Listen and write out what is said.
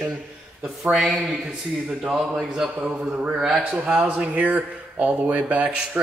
The frame, you can see the dog legs up over the rear axle housing here, all the way back straight.